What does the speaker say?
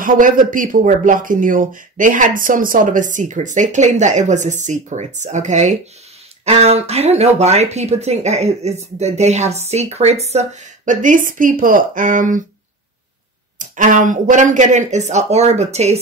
However people were blocking you, they had some sort of a secrets. They claimed that it was a secret, okay? I don't know why people think that they have secrets, but these people, what I'm getting is a horrible taste.